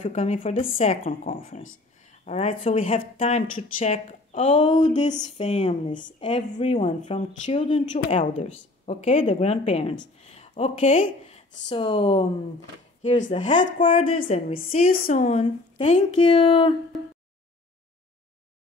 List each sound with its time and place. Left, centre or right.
0.0 s a woman's voice: left
13.3 s speech: left
14.5 s a woman's voice: left